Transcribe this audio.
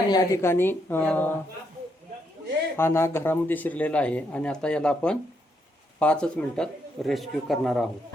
या ठिकाणी हा नाग घरामध्ये शिरलेला आहे आणि आता याला आपण 5च मिनिटात रेस्क्यू करणार आहोत.